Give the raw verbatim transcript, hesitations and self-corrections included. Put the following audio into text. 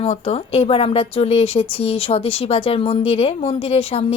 মতো। এবার আমরা চলে এসেছি স্বদেশী বাজার মন্দিরে। মন্দিরের সামনে।